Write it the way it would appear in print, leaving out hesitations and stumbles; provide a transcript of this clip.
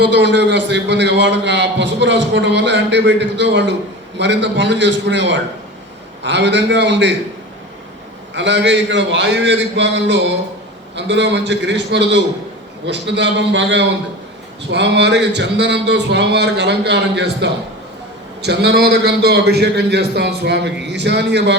ఉండేవి కాస్త ఇబ్బందిగా, వాళ్ళకి ఆ పసుపు రాసుకోవడం వల్ల యాంటీబయాటిక్తో వాళ్ళు మరింత పనులు చేసుకునేవాళ్ళు. ఆ విధంగా ఉండేది. అలాగే ఇక్కడ వాయువ్య దిగ్భాగంలో అందులో మంచి గ్రీష్మ ఋతువు, ఉష్ణతాపం బాగా ఉంది. స్వామివారికి చందనంతో స్వామివారికి అలంకారం చేస్తాం, చందనోదకంతో అభిషేకం చేస్తాం స్వామికి. ఈశాన్య భాగం.